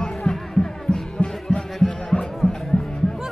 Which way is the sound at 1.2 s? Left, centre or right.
Left.